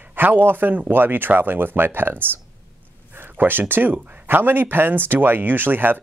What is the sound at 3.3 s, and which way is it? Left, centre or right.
Speech, right.